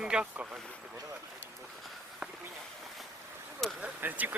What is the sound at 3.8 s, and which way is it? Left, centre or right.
Speech, right.